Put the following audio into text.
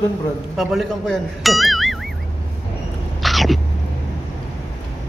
Dun, Brad. Babalikan ko yan.